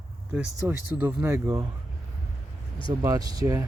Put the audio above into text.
To jest coś cudownego. Zobaczcie.